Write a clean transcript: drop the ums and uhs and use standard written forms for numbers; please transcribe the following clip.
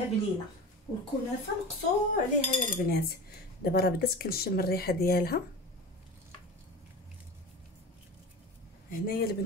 بنينه. والكنافه نقصوا عليها يا البنات. دابا راه بدات كنشم الريحة ديالها هنايا.